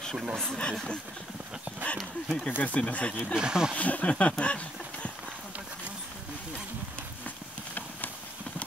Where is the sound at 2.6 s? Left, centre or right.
Left.